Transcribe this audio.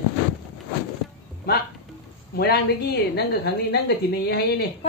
ꯃꯥ ꯃꯣꯏꯔꯥꯡꯗꯒꯤ ꯅꯪꯒ ꯈꯪꯅꯩ, ꯅꯪꯒ ꯇꯤꯟꯅꯩꯌꯦ ꯍꯥꯏꯌꯦꯅꯦ꯫